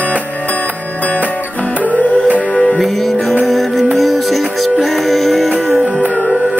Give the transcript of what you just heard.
We know where the music's playing.